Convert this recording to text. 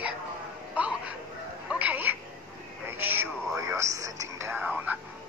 Oh, okay. Make sure you're sitting down.